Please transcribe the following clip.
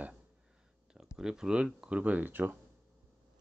자, 그래프를 그려봐야겠죠.